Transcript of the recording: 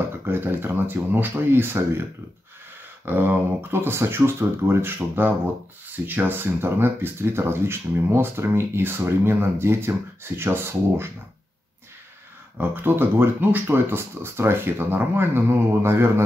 Какая-то альтернатива. Но что ей советуют? Кто-то сочувствует, говорит, что да, вот сейчас интернет пестрит различными монстрами, и современным детям сейчас сложно. Кто-то говорит, ну что это страхи, это нормально, ну, наверное,